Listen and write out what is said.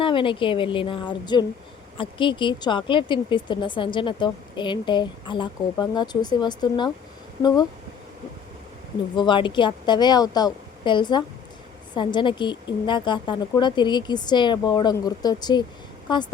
వెనకే వెళ్ళిన అర్జున్ అక్కీకి చాక్లెట్ తినిపిస్తున్న సంజనతో, ఏంటే అలా కోపంగా చూసి వస్తున్నావ్ నువ్వు? నువ్వు వాడికి అత్తవే అవుతావు తెలుసా? సంజనకి ఇందాక తను కూడా తిరిగి కిస్ చేయబోవడం గుర్తొచ్చి కాస్త.